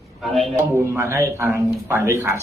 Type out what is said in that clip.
ในข้อมูลมาให้ทางฝ่ายเลขา